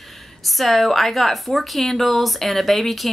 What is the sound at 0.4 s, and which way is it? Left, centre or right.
A woman's voice, centre.